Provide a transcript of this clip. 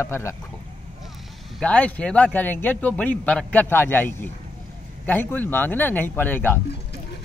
पर रखो। गाय सेवा करेंगे तो बड़ी बरकत आ जाएगी, कहीं कुछ मांगना नहीं पड़ेगा आपको।